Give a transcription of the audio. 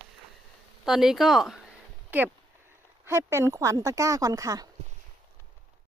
ตอนนี้ก็ เก็บ ให้เป็นขวัญตะกร้าก่อนค่ะ